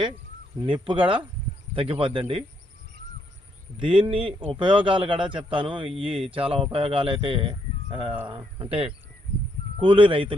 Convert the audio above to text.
నొప్పి కూడా తగ్గిపోద్దండి. దీన్ని ఉపయోగాలు కూడా చెప్తాను. ఈ చాలా ఉపయోగాలు అయితే అంటే కూలీ రైతులు.